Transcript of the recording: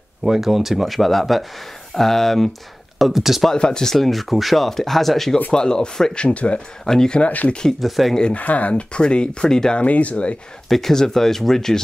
I won't go on too much about that, but despite the fact it's a cylindrical shaft, it has actually got quite a lot of friction to it, and you can actually keep the thing in hand pretty damn easily because of those ridges.